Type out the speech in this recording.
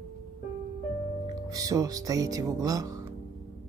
Все стоите в углах.